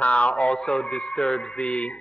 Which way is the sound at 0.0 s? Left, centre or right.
Left.